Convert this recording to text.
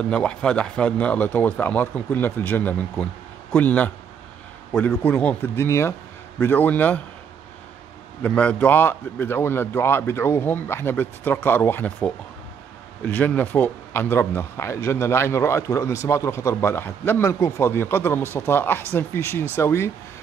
واحفاد احفادنا، الله يطول في اعماركم، كلنا في الجنة منكم كلنا. واللي بيكونوا هون في الدنيا بيدعوا لنا، لما الدعاء بيدعوا لنا، الدعاء بيدعوهم، إحنا بتترقى أرواحنا فوق الجنة، فوق عند ربنا. الجنة لا عين رأت ولا اذن سمعت ولا خطر ببال أحد. لما نكون فاضيين قدر المستطاع، أحسن في شيء نسويه.